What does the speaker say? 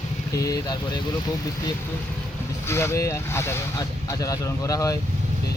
খেয়ে তারপরে এগুলো খুব বিশ্রী, একটু বিশ্রীভাবে আচার আচরণ করা হয়। সেই।